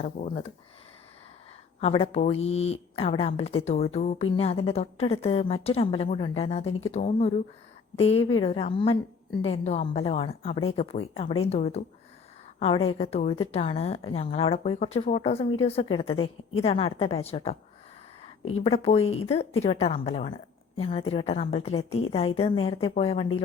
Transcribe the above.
പോകുന്നത്. അവിടെ പോയി അവിടെ അമ്പലത്തിൽ തൊഴുതു. പിന്നെ അതിന്റെ തൊട്ടടുത്ത് മറ്റൊരു അമ്പലം കൂടി ഉണ്ടായിരുന്നു. അതെനിക്ക് തോന്നുന്നൊരു ദേവിയുടെ ഒരു അമ്മന്റെ എന്തോ അമ്പലമാണ്. അവിടെയൊക്കെ പോയി അവിടെയും തൊഴുതു. അവിടെയൊക്കെ തൊഴുതിട്ടാണ് ഞങ്ങളവിടെ പോയി കുറച്ച് ഫോട്ടോസും വീഡിയോസൊക്കെ എടുത്തതേ. ഇതാണ് അടുത്ത ബാച്ച് കേട്ടോ. ഇവിടെ പോയി ഇത് തിരുവട്ടാർ അമ്പലമാണ്. ഞങ്ങൾ തിരുവട്ടാർ അമ്പലത്തിലെത്തി. ഇത് നേരത്തെ പോയ വണ്ടിയിൽ.